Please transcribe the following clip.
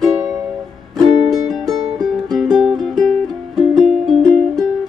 (no speech)